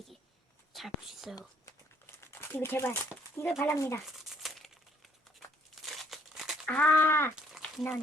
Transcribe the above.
이게 잘 볼 수 있어요. 이거 제발 이걸 바랍니다. 아, 난.